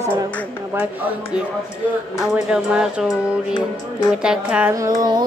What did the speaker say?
I with the with the.